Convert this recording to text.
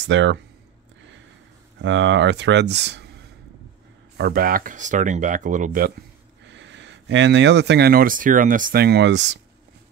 There. Our threads are back, starting back a little bit. And the other thing I noticed here on this thing was